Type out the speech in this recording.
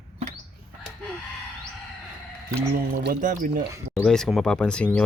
Yung mabata, So guys, kung mapapansin nyo,